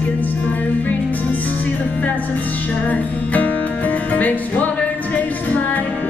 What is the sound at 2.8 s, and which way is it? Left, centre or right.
Music, left.